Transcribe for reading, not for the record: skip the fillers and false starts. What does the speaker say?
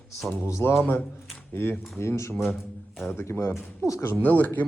Санвузлами і іншими такими, ну скажімо, нелегкими.